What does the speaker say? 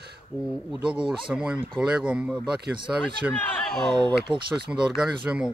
U dogovoru sa mojim kolegom Bakijem Savićem pokušali smo da organizujemo.